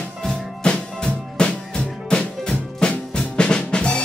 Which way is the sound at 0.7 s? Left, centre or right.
Left.